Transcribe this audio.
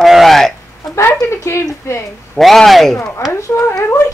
Alright. I'm back in the cave thing. Why? No, I like.